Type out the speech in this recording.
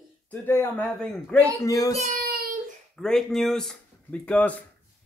Today I'm having great news. Great news because